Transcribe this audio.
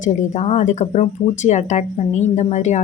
செடி தான். அதுக்கப்புறம் பூச்சி அட்டாக் பண்ணி இந்த மாதிரி.